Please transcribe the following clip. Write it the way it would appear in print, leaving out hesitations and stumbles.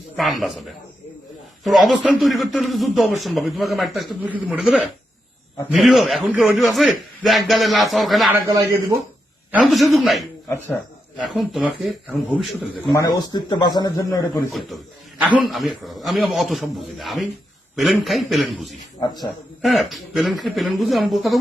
প্রাণ বাঁচাবে। তোর অবস্থান তৈরি করতে হলে তো যুদ্ধ অবশ্যম্ভাবী। তোমাকে মারতে আসতে তুমি কিন্তু মরে দেবে নিরীহ। এখন কি ওইটা আছে যে এক গালে লাশ ওখানে আরেক গালে এগিয়ে দিব? এখন তো সুযোগ নাই। আচ্ছা, এখন তোমাকে এখন ভবিষ্যতের যে মানে অস্তিত্ব বাঁচানোর জন্য এটা করেছে। করতে হবে। এখন আমি অত সব বুঝি না, আমি পেলেন খাই পেলেন বুঝি। আচ্ছা, হ্যাঁ, পেলেন খাই পেলেন বুঝি। আমি কথা।